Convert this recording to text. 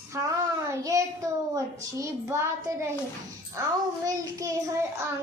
हाँ, ये तो अच्छी बात रहे। आओ मिल के हर।